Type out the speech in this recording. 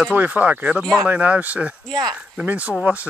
Dat hoor je vaker, hè? Dat mannen in huis de minst volwassen.